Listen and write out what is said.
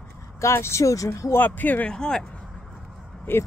God's children who are pure in heart. If